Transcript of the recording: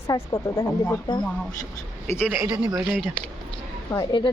Size কত দেখেন বোরকা? এই যে এটা, এটা নিবে, এটা এটা। হয় এটা।